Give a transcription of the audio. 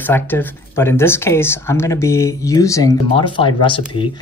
Effective. But in this case, I'm going to be using a modified recipe.